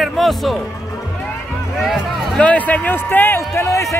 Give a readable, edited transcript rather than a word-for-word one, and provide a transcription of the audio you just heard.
Hermoso. ¿Lo diseñó usted? ¿Usted lo diseñó?